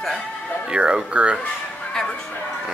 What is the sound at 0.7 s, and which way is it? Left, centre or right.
Speech, centre.